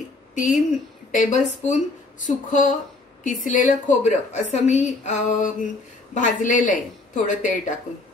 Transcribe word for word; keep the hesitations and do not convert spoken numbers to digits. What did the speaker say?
तीन टेबलस्पून सुखं किसलेलं खोबरं असं मी भाजलेलं आहे थोडं तेल टाकून.